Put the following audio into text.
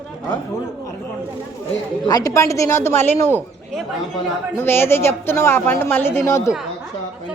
అరటిపండు తినొద్దు మళ్ళీ. నువ్వేదో చెప్తున్నావు, ఆ పండు మళ్ళీ తినొద్దు.